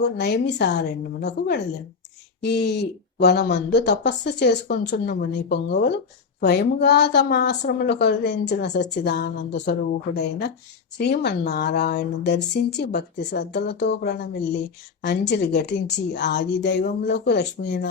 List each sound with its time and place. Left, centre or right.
0.0 s speech: left
10.9 s speech: left